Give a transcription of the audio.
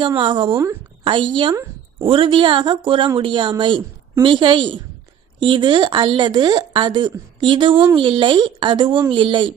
அதிகமாகவும். ஐயம் உறுதியாக கூற முடியாமை. மிகை இது அல்லது அது. இதுவும் இல்லை அதுவும் இல்லை.